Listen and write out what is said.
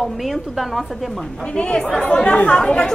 Aumento da nossa demanda. Ministra, sobre a fábrica de